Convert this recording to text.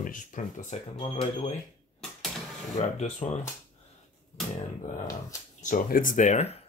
Let me just print the second one right away. So grab this one, and so it's there.